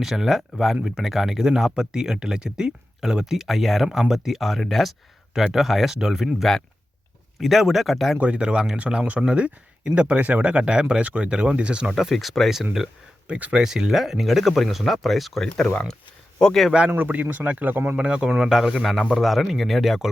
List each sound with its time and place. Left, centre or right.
0.0 s speech: centre
4.1 s speech: centre
8.2 s speech: right
11.9 s speech: centre
13.2 s speech: right
13.6 s speech: centre
16.9 s a man's voice: right
17.9 s speech: right
18.3 s speech: centre